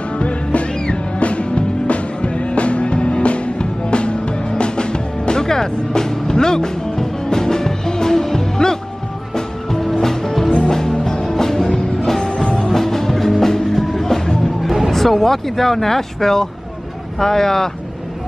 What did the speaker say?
Lucas, Luke, Luke. So walking down Nashville, I